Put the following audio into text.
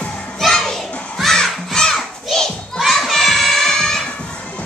WILD Wildcats!